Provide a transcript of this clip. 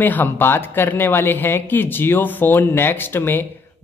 में हम बात करने वाले हैं कि जियो फोन नेक्स्ट में।